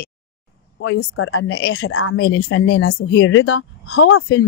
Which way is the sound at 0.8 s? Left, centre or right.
Left.